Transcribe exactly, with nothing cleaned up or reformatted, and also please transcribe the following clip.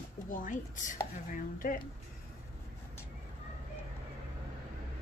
White around it.